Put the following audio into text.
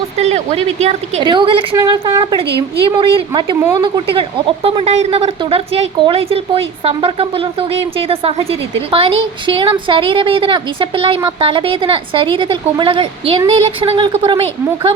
ഹോസ്റ്റലിലെ ഒരു വിദ്യാർത്ഥിക്ക് രോഗലക്ഷണങ്ങൾ കാണപ്പെടുകയും ഈ മുറിയിൽ മറ്റു 3 കുട്ടികൾ ഒപ്പമുണ്ടായിരുന്നവർ തുടർച്ചയായി കോളേജിൽ പോയി സമ്പർക്കം പുലർത്തുകയും ചെയ്ത സാഹചര്യത്തിൽ പനി, ക്ഷീണം, ശരീരവേദന, വിശപ്പില്ലായ്മ, തലവേദന, ശരീരത്തിൽ കുമിളകൾ എന്നീ ലക്ഷണങ്ങൾക്ക് പുറമെ മുഖം,